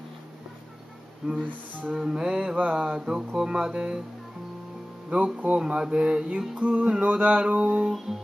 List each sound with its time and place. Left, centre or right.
1.4 s music: right
2.0 s music: centre
2.5 s music: right
2.8 s music: centre
5.1 s music: right